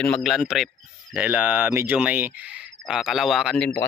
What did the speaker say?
Mag land prep dahil medyo may kalawakan din po.